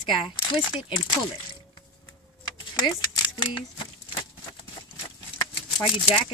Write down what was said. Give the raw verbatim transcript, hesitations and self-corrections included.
Guy, twist it and pull it. Twist, squeeze. While you're jacking.